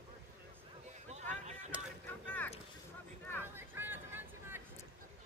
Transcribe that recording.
Put your headband on and come back. Just run me now. Try not to run too much.